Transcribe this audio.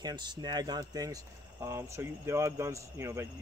Can snag on things. So there are guns, you know, that